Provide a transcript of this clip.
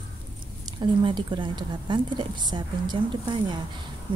5 dikurangi 8 tidak bisa pinjam depannya.